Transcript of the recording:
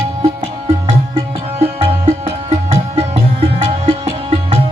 (no speech)